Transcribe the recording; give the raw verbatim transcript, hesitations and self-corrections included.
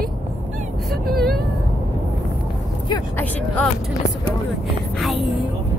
Here, I should um turn this around. Be like, hi.